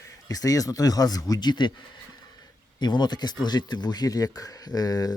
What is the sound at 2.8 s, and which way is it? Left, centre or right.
Speech, left.